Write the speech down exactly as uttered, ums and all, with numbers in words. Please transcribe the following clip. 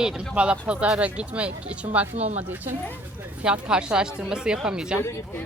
Değilim. Valla pazara gitmek için vaktim olmadığı için fiyat karşılaştırması yapamayacağım.